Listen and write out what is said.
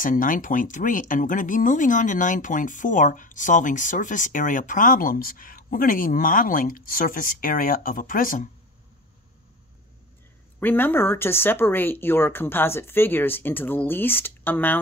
9.3, and we're going to be moving on to 9.4, solving surface area problems. We're going to be modeling surface area of a prism. Remember to separate your composite figures into the least amount.